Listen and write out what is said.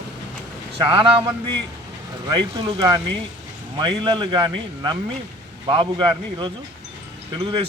చాలామంది రైతులు కానీ మహిళలు కానీ నమ్మి బాబు గారిని ఈరోజు తెలుగుదేశం.